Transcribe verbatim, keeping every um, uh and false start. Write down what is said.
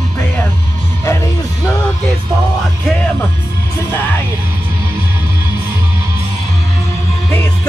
Band, and he's looking for Kim tonight. He's